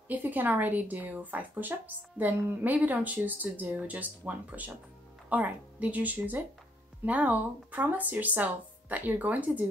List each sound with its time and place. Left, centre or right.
0.1 s a woman's voice: right